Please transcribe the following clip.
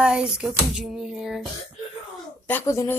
Guys, Goku Jr. here, back with another.